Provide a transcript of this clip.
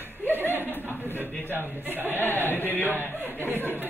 出ちゃうんですかね。出てるよ。はい。